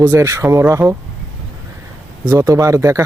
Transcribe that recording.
সবুজের সমারোহ, যতবার দেখা।